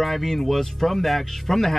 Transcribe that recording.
Driving was from the